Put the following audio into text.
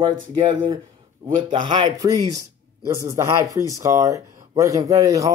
Work together with the high priest. This is the high priest card. Working very hard.